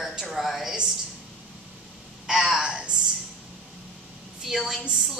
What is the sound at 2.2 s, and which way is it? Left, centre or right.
Speech, centre.